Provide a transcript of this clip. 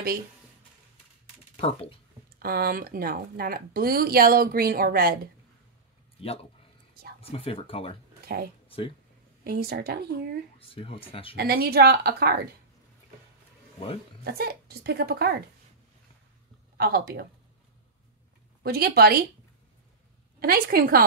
Be? Purple. No, not blue, yellow, green, or red. Yellow. Yellow. It's my favorite color. Okay. See? And you start down here. See how it's that And then you draw a card. What? That's it. Just pick up a card. I'll help you. What'd you get, buddy? An ice cream cone.